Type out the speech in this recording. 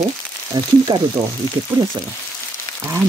김가루도 이렇게 뿌렸어요. 아,